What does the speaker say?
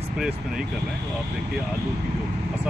Spray इसमें नहीं कर रहे हैं। तो आप देखिए आलू की जो फसल।